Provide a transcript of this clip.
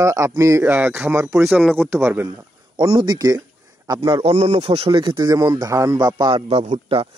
আপনি খামার পরিচালনা করতে পারবেন না। অন্যদিকে আপনার অন্যান্য ফসলের ক্ষেত্রে যেমন ধান বা পাট বা ভুট্টা,